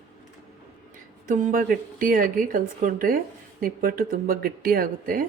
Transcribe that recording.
ತುಂಬ ಗಟ್ಟಿಯಾಗಿ ಕಲಿಸ್ಕೊಂಡ್ರೆ ನಿಪ್ಪಟ್ಟು ತುಂಬ ಗಟ್ಟಿಯಾಗುತ್ತೆ.